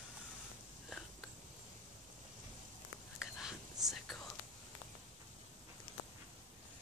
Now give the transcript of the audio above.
Look. Look at that, it's so cool.